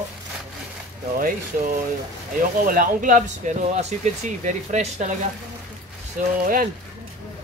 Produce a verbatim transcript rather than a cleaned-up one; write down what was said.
Okay, so ayoko, wala akong gloves, pero as you can see, very fresh talaga. So, ayan.